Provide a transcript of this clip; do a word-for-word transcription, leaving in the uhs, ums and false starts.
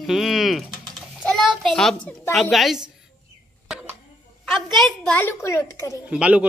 हम्म। चलो पहले अब अब गाइस अब गाइस बालू को लोड करेंगे। बालू को।